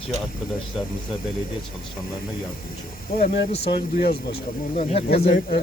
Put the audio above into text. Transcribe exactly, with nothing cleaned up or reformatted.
Arkadaşlarımıza, belediye çalışanlarına yardımcı olun. O emeğe bir saygı duyarız başkanım. Ondan herkese.